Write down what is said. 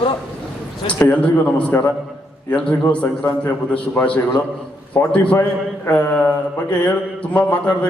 ಎಲ್ರಿಗೂ ನಮಸ್ಕಾರ. ಎಲ್ರಿಗೂ ಸಂಕ್ರಾಂತಿ ಹಬ್ಬದ ಶುಭಾಶಯಗಳು. 45 ಬಗ್ಗೆ ತುಂಬಾ ಮಾತಾಡ್ಬೇಕು.